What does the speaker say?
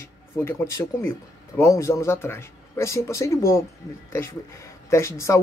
Foi o que aconteceu comigo, tá bom? Uns anos atrás. Foi assim, passei de boa. Teste de saúde.